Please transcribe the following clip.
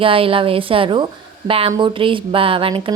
ఇలా వేశారు. Bamboo trees వెనక.